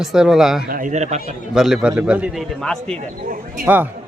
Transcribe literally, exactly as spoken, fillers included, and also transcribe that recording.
ಕಾಣಿಸ್ತಾ ಇಲ್ವಲ್ಲ? ಇದಾರೆ, ಬರ್ತಾರೆ. ಬರಲಿ, ಬರಲಿ, ಬರಲಿ. ಇನ್ನೊಂದಿದೆ ಇಲ್ಲಿ, ಮಾಸ್ತಿ ಇದೆ. ಹಾಂ.